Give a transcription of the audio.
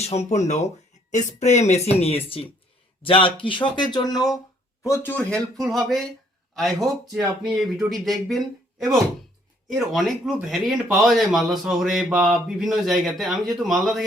সম্পূর্ণ spray machine নিয়ে এসেছি, যা কৃষকের জন্য প্রচুর হেল্পফুল হবে। I hope যে আপনি এই ভিডিওটি দেখবেন এবং এর অনেকগুলো ভ্যারিয়েন্ট পাওয়া যায় মালদা শহরে বা বিভিন্ন জায়গাতে। আমি যেহেতু মালদা থেকে।